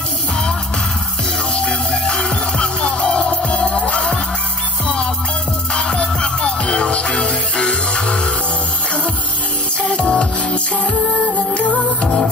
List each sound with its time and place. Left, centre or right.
1.5 s music: left
5.8 s music: left
9.8 s music: left